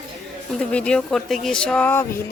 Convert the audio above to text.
কিন্তু ভিডিও করতে গিয়ে সব হিলে।